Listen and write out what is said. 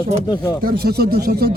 1300, 1400, 1400।